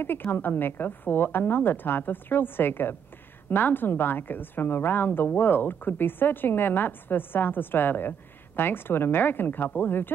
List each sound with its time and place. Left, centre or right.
0.0 s a woman's voice: left